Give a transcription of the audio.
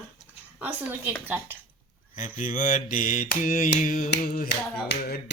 আমার শুধু cake cut. Happy birthday to you, happy birthday.